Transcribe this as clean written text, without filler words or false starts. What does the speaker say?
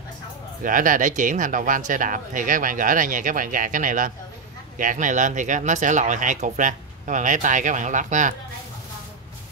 Gỡ ra để chuyển thành đầu van xe đạp thì các bạn gỡ ra nhà, các bạn gạt cái này lên, gạt cái này lên thì nó sẽ lòi hai cục ra. Các bạn lấy tay các bạn lắc ra.